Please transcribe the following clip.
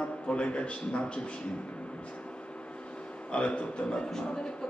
Polegać na czymś innym. Ale to temat na. Tylko.